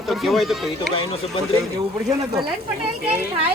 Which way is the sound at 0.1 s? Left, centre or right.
Centre.